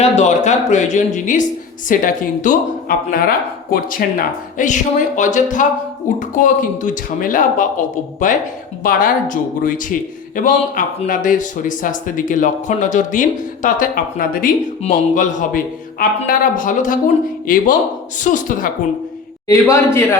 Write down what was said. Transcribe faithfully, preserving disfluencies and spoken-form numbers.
দরকার প্রয়োজন জিনিস সেটা কিন্তু আপনারা করছেন না। এই সময় অযথা উটকো কিন্তু ঝামেলা বা অপব্যয় বাড়ার যোগ রয়েছে এবং আপনাদের শরীর স্বাস্থ্যের দিকে লক্ষ্য নজর দিন, তাতে আপনাদেরই মঙ্গল হবে। আপনারা ভালো থাকুন এবং সুস্থ থাকুন। এবার যে।